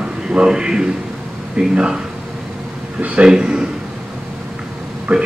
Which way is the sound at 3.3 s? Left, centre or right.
Centre.